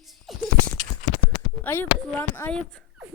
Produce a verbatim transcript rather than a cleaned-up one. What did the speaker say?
Ayıp lan, ayıp.